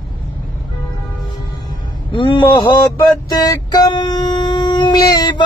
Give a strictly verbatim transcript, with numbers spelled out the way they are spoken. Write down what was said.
मोहब्बत कमली।